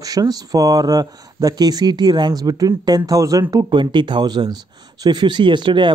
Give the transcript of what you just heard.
Options for the KCET ranks between 10,000 to 20,000. So if you see yesterday, I